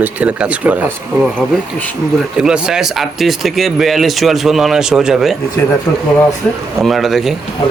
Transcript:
স্টাইলে কাজ করা। কাজ করা হবে, কি সুন্দর একটা। এগুলো সাইজ 38 থেকে 42 44 পর্যন্ত অনায়াসে হয়ে যাবে। নিচে র্যাপেল করা আছে। ওনাটা দেখি।